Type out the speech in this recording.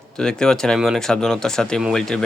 তো দেখতে পাচ্ছেন আমি অনেক সাবধানতার সাথে মোবাইলটির।